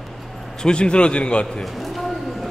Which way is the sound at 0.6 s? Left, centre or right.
Left.